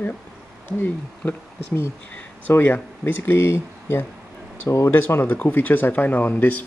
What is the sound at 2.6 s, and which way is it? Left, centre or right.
Speech, left.